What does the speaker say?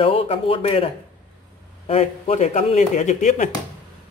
Đấu cắm USB này. Đây, có thể cắm lên thẻ trực tiếp này.